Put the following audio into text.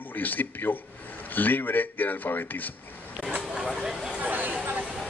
Municipio libre de analfabetismo.